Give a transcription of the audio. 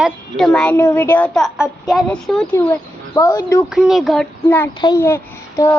To my new video. તો અત્યારે શું થયું હોય, બહુ દુઃખની ઘટના થઈ છે. તો.